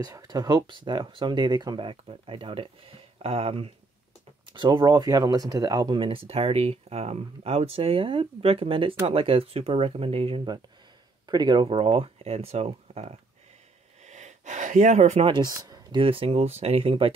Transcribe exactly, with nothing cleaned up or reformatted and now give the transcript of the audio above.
To hopes that someday they come back, but I doubt it. Um, so overall, if you haven't listened to the album in its entirety, um, I would say I'd recommend it. It's not like a super recommendation, but pretty good overall. And so, uh, yeah, or if not, just do the singles. Anything by